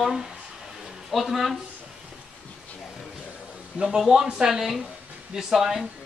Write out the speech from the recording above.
Ottoman, number one selling design.